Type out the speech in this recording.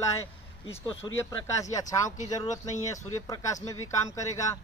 है। इसको सूर्य प्रकाश या छांव की जरूरत नहीं है, सूर्य प्रकाश में भी काम करेगा।